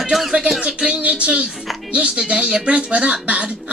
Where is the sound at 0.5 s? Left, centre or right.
Right.